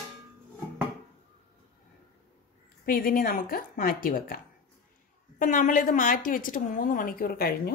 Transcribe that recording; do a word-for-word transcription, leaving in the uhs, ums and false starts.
അപ്പം ഇതിനെ നമുക്ക് മാറ്റി വെക്കാം. അപ്പം നമ്മളിത് മാറ്റി വെച്ചിട്ട് മൂന്ന് മണിക്കൂർ കഴിഞ്ഞു.